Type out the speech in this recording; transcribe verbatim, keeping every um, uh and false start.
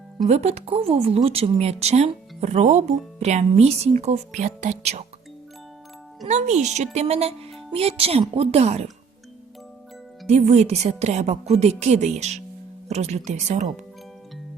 Випадково влучив м'ячем Робу прямісінько в п'ятачок. Навіщо ти мене м'ячем ударив? Дивитися треба, куди кидаєш, розлютився Роб.